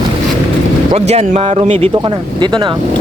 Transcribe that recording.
Wag dyan, marumi. Dito ka na. Dito na.